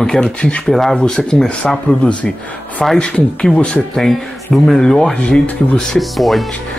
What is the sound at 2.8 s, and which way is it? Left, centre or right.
Speech, centre.